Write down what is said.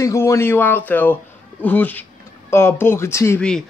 Single one of you out there who's BulgaTV.